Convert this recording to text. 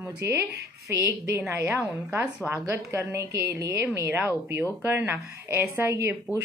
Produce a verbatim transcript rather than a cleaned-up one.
मुझे फेंक देना या उनका स्वागत करने के लिए मेरा उपयोग करना, ऐसा ये पुष्प।